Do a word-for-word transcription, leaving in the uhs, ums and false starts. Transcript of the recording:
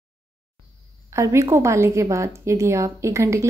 अरबी को उबालने के बाद यदि आप एक घंटे के लिए।